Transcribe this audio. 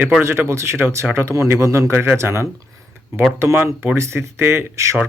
এরপরে যেটা বলছে সেটা হচ্ছে 18তম নিবন্ধনকারীরা জানান, বর্তমান পরিস্থিতিতে সরকার।